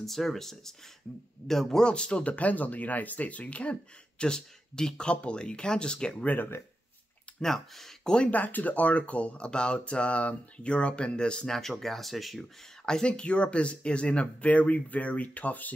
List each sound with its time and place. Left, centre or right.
0.0 s speech: centre
1.9 s speech: centre
4.2 s speech: centre
6.2 s speech: left
7.3 s speech: centre
8.3 s speech: left; by 12.4 s centre
12.8 s speech: centre; by 15.7 s left